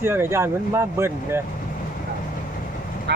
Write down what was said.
เทื่อก็ย้านมันมาเบิ้ลแหม ครับ